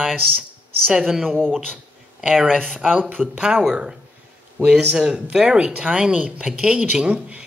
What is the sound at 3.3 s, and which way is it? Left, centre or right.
Speech, right.